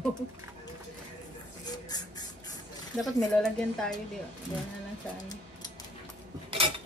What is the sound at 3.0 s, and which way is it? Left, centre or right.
Speech, centre.